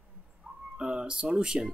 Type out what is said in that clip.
solution.